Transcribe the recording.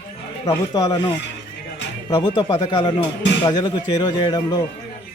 ప్రభుత్వ పథకాలను ప్రజలకు చేరువ చేయడంలో.